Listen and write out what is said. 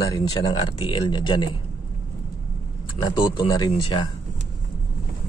Na rin siya ng RTL niya dyan eh. Natuto na rin siya.